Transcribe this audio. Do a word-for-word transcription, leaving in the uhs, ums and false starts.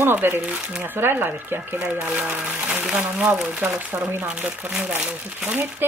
Uno per il, mia sorella, perché anche lei ha il divano nuovo e già lo sta rovinando il fornello, così ce lo mette.